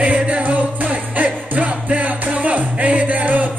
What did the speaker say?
Hit that hoe twice. Hey, drop down, come up, and hit that hoe.